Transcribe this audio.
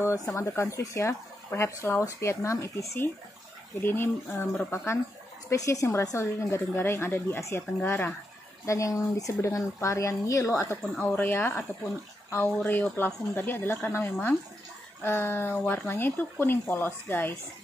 Some other countries ya, perhaps Laos, Vietnam, etc. Jadi ini merupakan spesies yang berasal dari negara-negara yang ada di Asia Tenggara. Dan yang disebut dengan varian yellow ataupun aurea ataupun aureoflavum tadi adalah karena memang warnanya itu kuning polos guys.